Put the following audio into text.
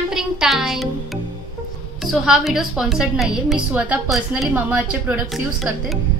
Pampering time. So हा video sponsored नाही आहे, मी स्वतः पर्सनली मामाअर्थचे प्रोडक्ट्स यूज करते.